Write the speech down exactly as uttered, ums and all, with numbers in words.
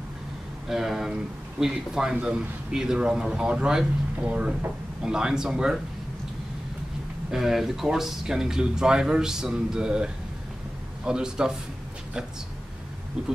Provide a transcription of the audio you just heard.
Um, we find them either on our hard drive or online somewhere. Uh, the cores can include drivers and uh, other stuff that we put.